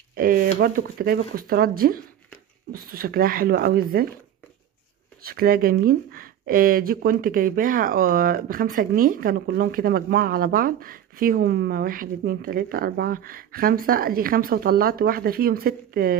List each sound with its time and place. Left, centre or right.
0.1 s speech: right
5.2 s speech: right